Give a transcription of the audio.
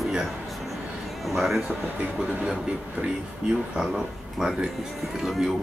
Ya, kemarin seperti gue udah bilang di preview kalau Madrid sedikit lebih unggul.